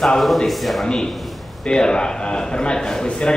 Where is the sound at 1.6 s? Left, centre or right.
Centre.